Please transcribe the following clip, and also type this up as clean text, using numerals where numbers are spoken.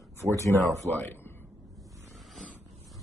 14-hour flight.